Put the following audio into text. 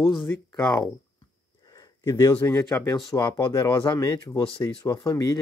Musical. Que Deus venha te abençoar poderosamente, você e sua família.